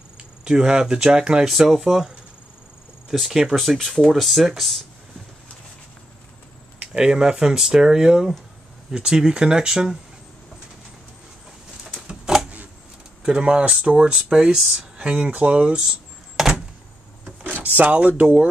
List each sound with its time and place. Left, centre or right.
0.2 s speech: centre
1.5 s speech: centre
6.9 s speech: centre
12.3 s a sound: centre
13.2 s speech: centre
17.7 s speech: right